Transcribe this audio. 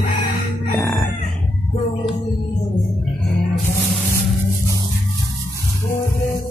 Yan.